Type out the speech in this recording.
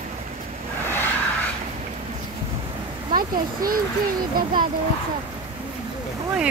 Мать вообще ничего не догадывается. Ой,